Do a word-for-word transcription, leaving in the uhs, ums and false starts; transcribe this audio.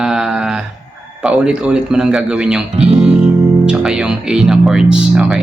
Uh, paulit-ulit mo nang gagawin yung E tsaka yung A na chords. Okay?